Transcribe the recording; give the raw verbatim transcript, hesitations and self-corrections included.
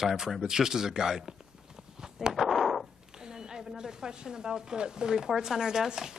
Time frame, but it's just as a guide. Thank you. And then I have another question about the, the reports on our desk.